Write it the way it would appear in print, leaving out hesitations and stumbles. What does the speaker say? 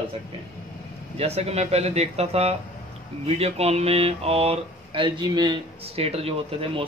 सकते हैं। जैसा कि मैं पहले देखता था वीडियोकॉन में और LG में स्टेटर जो होते थे।